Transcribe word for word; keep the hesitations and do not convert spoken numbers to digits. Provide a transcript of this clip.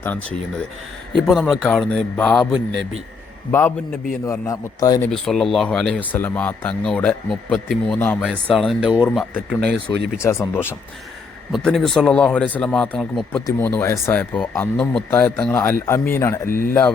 ചെയ്യുന്നത്. ഇപ്പോൾ നമ്മൾ കാണുന്നത് ബാബുൻ നബി. ബാബുൻ നബി എന്ന് പറഞ്ഞാൽ മുത്തായ നബി സല്ലല്ലാഹു അലൈഹി വസല്ലമ തങ്ങളുടെ മുപ്പത്തി മൂന്നാം വയസ്സാണ്. എന്റെ ഓർമ്മ തെറ്റുണ്ടെങ്കിൽ സൂചിപ്പിച്ച സന്തോഷം. മുത്തുനബി സല്ലല്ലാഹു അലൈഹി വസല്ലമ തങ്ങൾക്ക് മുപ്പത്തി മൂന്ന് വയസ്സായപ്പോൾ അന്നും മുത്തായ തങ്ങൾ അൽ അമീനാണ്. എല്ലാവരും.